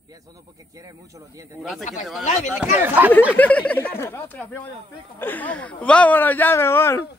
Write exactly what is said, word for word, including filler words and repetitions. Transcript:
Pienso no porque quiere mucho los dientes. Jurate que te van a matar. Vámonos ya mejor.